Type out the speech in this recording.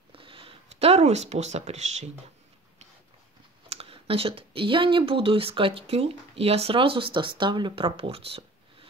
Второй способ решения. Значит, я не буду искать Q, я сразу составлю пропорцию.